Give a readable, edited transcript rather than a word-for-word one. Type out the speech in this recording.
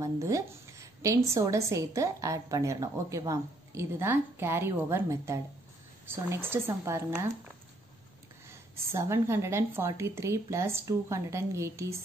வந்து டென்ஸோட சேர்த்து ஆட் பண்ணிடணும். ஓகேவா? இதுதான் carry over method. So next sum பாருங்கள். 743 plus 280.